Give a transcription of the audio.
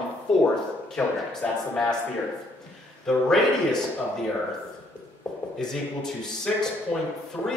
Fourth kilograms. That's the mass of the Earth. The radius of the Earth is equal to 6.3.